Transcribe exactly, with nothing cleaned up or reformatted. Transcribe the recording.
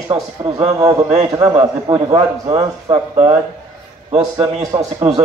Estão se cruzando novamente, né, Márcio? Depois de vários anos de faculdade, nossos caminhos estão se cruzando.